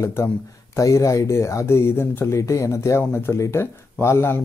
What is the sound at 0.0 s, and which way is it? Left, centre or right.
Speech, left.